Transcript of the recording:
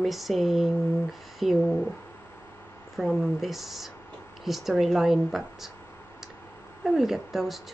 Missing few from this history line, but I will get those.